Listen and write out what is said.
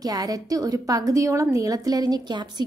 Carrot, ഒരു പകുതിയോളം നീളത്തിലരിഞ്ഞ capsicum.